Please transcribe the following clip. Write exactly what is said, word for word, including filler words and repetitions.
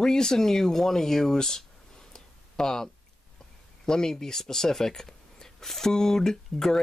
Reason you want to use, uh, let me be specific, food grade.